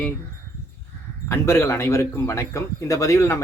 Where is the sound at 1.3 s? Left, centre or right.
Left.